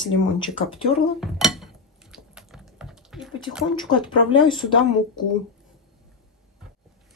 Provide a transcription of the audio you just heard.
Лимончик обтерла. И потихонечку отправляю сюда муку.